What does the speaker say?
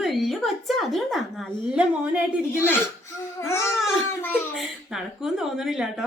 വലിയ കൊച്ചാ, അത് കണ്ടാ നല്ല മോനായിട്ടിരിക്കുന്നേ. നടക്കുമെന്ന് തോന്നണില്ല കേട്ടോ.